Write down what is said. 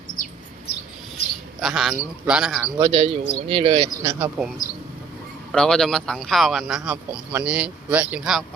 อาหารร้านอาหารก็จะอยู่นี่เลยนะครับผม เราก็จะมาสั่งข้าวกันนะครับผมวันนี้แวะกินข้าวก่อน